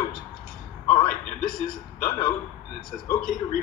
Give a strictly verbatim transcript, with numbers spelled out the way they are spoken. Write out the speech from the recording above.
All right, and this is the note, and it says, okay to read.